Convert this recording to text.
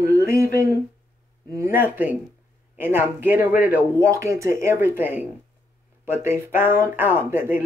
Leaving nothing, and I'm getting ready to walk into everything. But they found out that they